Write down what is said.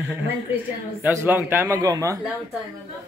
When Christian was That was a long time ago, ma. Long time ago.